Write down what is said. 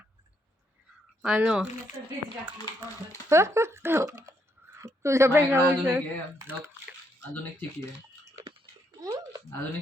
अनु, तुझ्यापेक्षा हुशार. माझ्याकडे अजून एक आहे. बघ, अजून एक चिकी आहे, अजून एक.